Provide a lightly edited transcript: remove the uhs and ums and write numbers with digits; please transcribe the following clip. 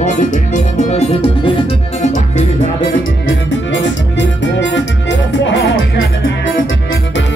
Onde tem mala, tudo bem, vaquejada do domingo, dançando o povo, o forró.